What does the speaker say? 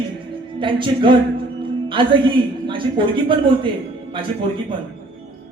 त्यांचे गण आजही माझी पोरगी पण बोलते, माझी पोरगी पण.